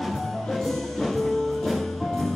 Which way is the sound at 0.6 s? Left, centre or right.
Centre.